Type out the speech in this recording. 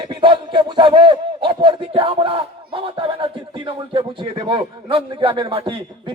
দলকে বুঝাবো, অপরদিকে আমরা মমতা ব্যানার্জির তৃণমূলকে বুঝিয়ে দেব নন্দীগ্রামের মাটি।